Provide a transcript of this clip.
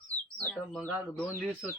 आता मग 2 दिवस.